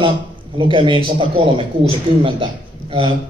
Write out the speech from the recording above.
Lukemiin 103-60.